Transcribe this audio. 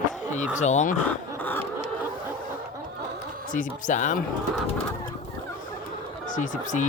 42 43 44.